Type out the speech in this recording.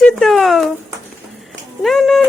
জুতো। না না।